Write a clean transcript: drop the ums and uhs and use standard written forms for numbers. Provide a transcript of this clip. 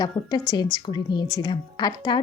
কাপড়টা চেঞ্জ করে নিয়েছিলাম। আর তার